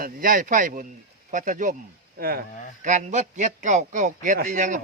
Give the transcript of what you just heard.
ย้ายไฟพุ่นพัทยม เออ กันเบิด7997อีหยัง